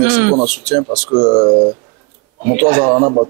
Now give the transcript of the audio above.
Merci pour notre soutien parce que moto azala na bato.